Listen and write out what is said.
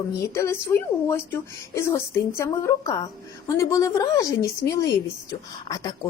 Помітили свою гостю із гостинцями в руках. Вони були вражені сміливістю, а також